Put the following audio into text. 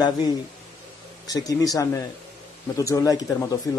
Δηλαδή ξεκινήσανε με τον Τζολάκη τερματοφύλακα.